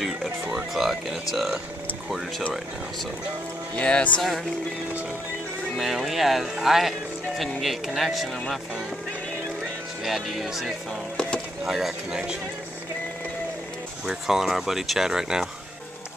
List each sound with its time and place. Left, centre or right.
0.7 s speech: centre
3.7 s music: left
5.8 s speech: centre
6.6 s music: centre
7.6 s speech: centre
10.0 s speech: centre
11.1 s a sound: left
11.6 s speech: centre
14.0 s speech: centre